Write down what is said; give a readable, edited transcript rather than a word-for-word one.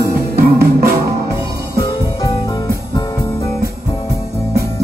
(no speech)